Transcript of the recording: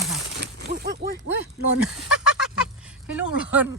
อุ้ยอุ้ยอุ้ยอุ้ยหล่น พี่ลุงหล่น